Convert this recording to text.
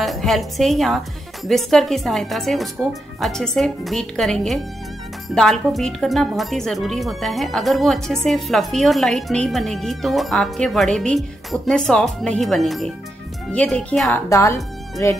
Help से या whisker की सहायता से उसको अच्छे से बीट करेंगे। दाल को बीट करना बहुत ही ज़रूरी होता है। अगर वो अच्छे से फ्लफ़ी और लाइट नहीं बनेगी तो आपके वड़े भी उतने सॉफ्ट नहीं बनेंगे। ये देखिए दाल रेडी।